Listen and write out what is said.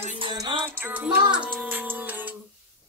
Mom.